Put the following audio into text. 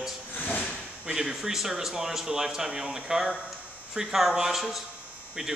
We give you free service loaners for the lifetime you own the car, free car washes. We do